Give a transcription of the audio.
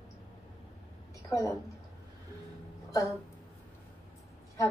Hindi ko alam. Well,